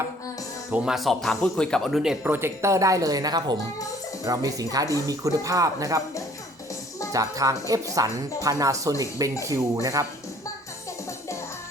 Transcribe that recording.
โทรมาสอบถามพูดคุยกับอดุลเดชโปรเจคเตอร์ได้เลยนะครับผม เรามีสินค้าดีมีคุณภาพนะครับ จากทาง Epson Panasonic BenQ นะครับ